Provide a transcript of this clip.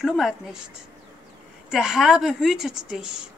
Schlummert nicht. Der Herr behütet dich.